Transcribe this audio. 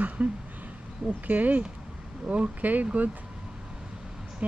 Okay, good.